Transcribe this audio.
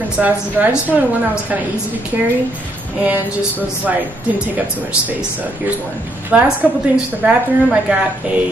Sizes, but I just wanted one that was kind of easy to carry and just was like, didn't take up too much space, so here's one. Last couple things for the bathroom, I got a